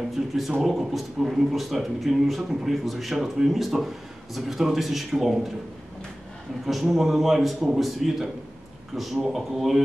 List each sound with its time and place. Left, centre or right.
0.1 s speech: centre
6.6 s speech: centre